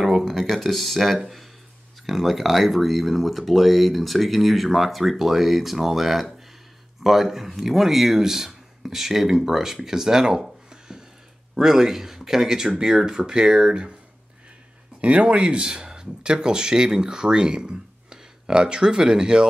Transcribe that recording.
I got this set. It's kind of like ivory even with the blade, and so you can use your Mach 3 blades and all that. But you want to use a shaving brush because that'll really kind of get your beard prepared. And you don't want to use typical shaving cream. Truefitt and Hill